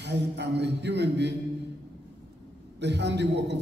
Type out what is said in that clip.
I am a human being, the handiwork of